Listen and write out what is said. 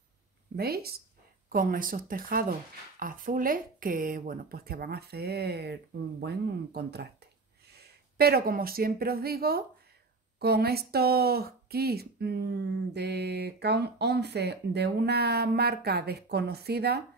¿Veis? Con esos tejados azules que, bueno, pues que van a hacer un buen contraste. Pero como siempre os digo, con estos kits de Count 11 de una marca desconocida,